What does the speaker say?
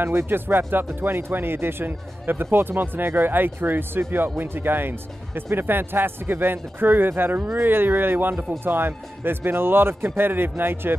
And we've just wrapped up the 2020 edition of the Porto Montenegro A-Crew Superyacht Winter Games. It's been a fantastic event. The crew have had a really, really wonderful time. There's been a lot of competitive nature.